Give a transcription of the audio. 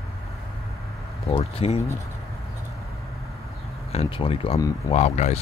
14 and 22. Wow, guys.